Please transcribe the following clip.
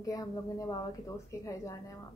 हम लोगों ने बाबा के दोस्त के घर जाना है वहाँ।